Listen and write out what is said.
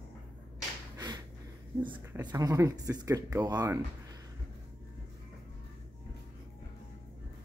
Jesus Christ, how long is this gonna go on?